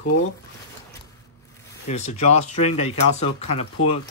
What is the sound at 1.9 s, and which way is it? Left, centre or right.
Speech, left.